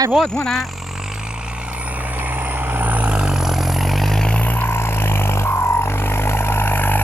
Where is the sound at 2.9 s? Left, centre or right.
Right.